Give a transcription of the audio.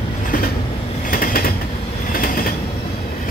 (no speech)